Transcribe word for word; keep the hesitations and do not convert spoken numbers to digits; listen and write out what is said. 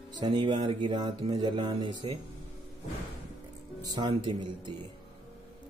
शनिवार की रात में जलाने से शांति मिलती है।